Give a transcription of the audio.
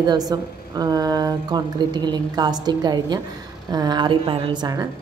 ദിവസം കോൺക്രീറ്റിംഗ് അല്ലെങ്കിൽ കാസ്റ്റിംഗ് കഴിഞ്ഞ RE പാനൽസാണ്.